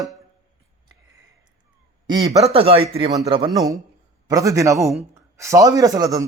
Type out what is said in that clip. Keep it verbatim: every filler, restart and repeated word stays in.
ಈ ಭರತ ಗಾಯತ್ರಿ ಮಂತ್ರವನ್ನು ಪ್ರತಿದಿನವೂ ಸಾವಿರ ಸಲದಂತೆ.